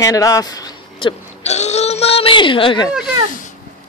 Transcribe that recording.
Hand it off to mommy. Okay.